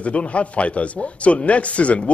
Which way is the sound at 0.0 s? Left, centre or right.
Left.